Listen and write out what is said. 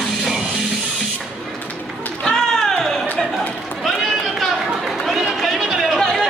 間に合わなかった。間に合わなかった。今からやろう。